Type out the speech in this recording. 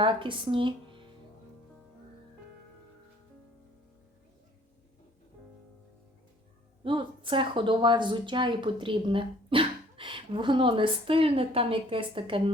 Якісні. Ну, це ходове взуття і потрібне. Воно не стильне, там якесь таке.